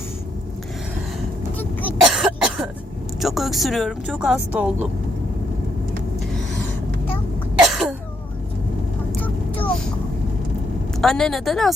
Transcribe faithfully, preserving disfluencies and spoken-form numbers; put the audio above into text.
Çok öksürüyorum. Çok hasta oldum. Anne neden hasta?